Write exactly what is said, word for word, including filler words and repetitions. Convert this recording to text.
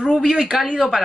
Rubio y cálido para